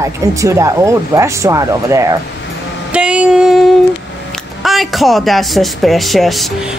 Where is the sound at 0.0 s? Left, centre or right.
Centre.